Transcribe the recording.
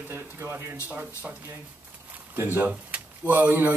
To go out here and start the game. Denzel? Well, you know,